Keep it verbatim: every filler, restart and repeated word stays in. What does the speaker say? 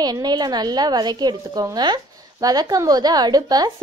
எண்ணெயில் நல்லா வதக்கி எடுத்துக்கோங்க. வதக்கும் போது அடுப்பை